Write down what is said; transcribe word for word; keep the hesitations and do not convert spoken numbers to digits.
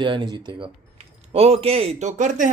नहीं जीतेगा। ओके तो करते हैं।